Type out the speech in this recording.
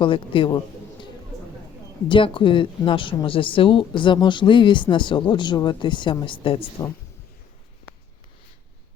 Колективу. Дякую нашому ЗСУ за можливість насолоджуватися мистецтвом.